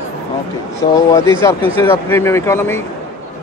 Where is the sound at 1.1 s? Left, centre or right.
Centre.